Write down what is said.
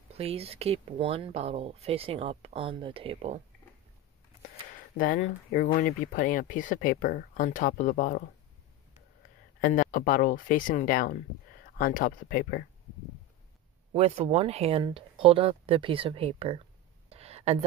Please keep one bottle facing up on the table. Then you're going to be putting a piece of paper on top of the bottle, and then a bottle facing down on top of the paper. With one hand, hold up the piece of paper, and